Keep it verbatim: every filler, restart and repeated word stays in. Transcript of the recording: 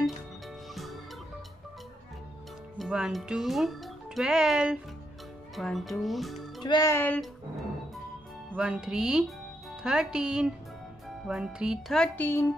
one two twelve, one two twelve, one three thirteen, one three thirteen.